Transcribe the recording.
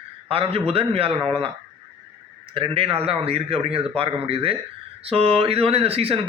ஆரம்பித்து புதன் வியாழன் அவ்வளோதான், ரெண்டே நாள் தான் வந்து இருக்குது அப்படிங்கிறது பார்க்க முடியுது. ஸோ இது வந்து இந்த சீசனுக்கு.